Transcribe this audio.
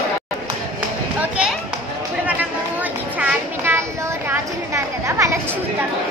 Okay, ఇప్పుడు మనము ఈ చార్మినార్లో రాజులు ఉన్నారు కదా, వాళ్ళని చూద్దాం.